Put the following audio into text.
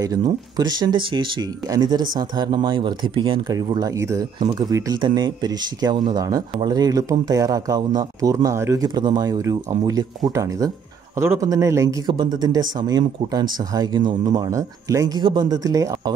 ആയിരുന്നു. പുരുഷന്റെ ശേഷി അനിതര സാധാരണമായി വർദ്ധിപ്പിക്കാൻ കഴിവുള്ള ഇത് നമുക്ക് വീട്ടിൽ തന്നെ പരീക്ഷിക്കാവുന്നതാണ്. വളരെ എളുപ്പം തയ്യാറാക്കാവുന്ന പൂർണ്ണ ആരോഗ്യപ്രദമായ ഒരു അമൂല്യ കൂട്ടാണിത്. അതോടൊപ്പം തന്നെ ലൈംഗിക ബന്ധത്തിന്റെ സമയം കൂട്ടാൻ സഹായിക്കുന്ന ഒന്നുമാണ്. ലൈംഗിക ബന്ധത്തിലെ